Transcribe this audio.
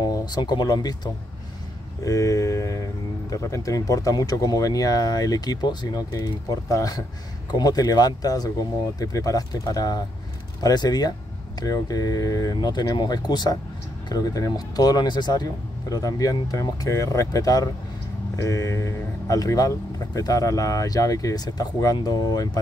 Son como lo han visto. De repente no importa mucho cómo venía el equipo, sino que importa cómo te levantas o cómo te preparaste para ese día. Creo que no tenemos excusa, creo que tenemos todo lo necesario, pero también tenemos que respetar al rival, respetar a la llave que se está jugando en